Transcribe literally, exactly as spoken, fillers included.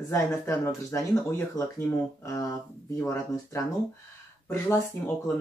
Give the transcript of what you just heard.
За иностранного гражданина, уехала к нему э, в его родную страну, прожила с ним около